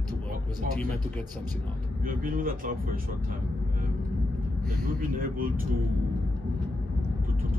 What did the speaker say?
To work with a team and to get something out. You have been with the club for a short time. Have you been able to